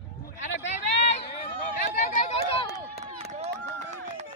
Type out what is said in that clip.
At it, baby! Go, go, go, go, go!